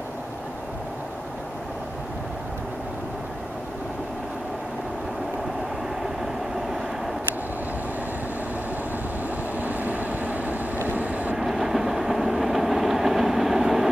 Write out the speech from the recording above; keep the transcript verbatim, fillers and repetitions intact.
(no speech)